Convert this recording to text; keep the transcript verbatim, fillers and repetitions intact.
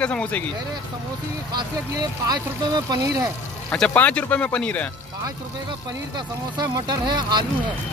समोसे की? मेरे समोसे की खासियत ये पाँच रुपए में पनीर है। अच्छा, पाँच रुपए में पनीर है। पाँच रुपए का पनीर का समोसा, मटर है, आलू है।